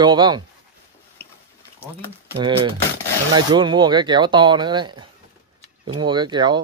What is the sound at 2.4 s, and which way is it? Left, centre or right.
Speech, right.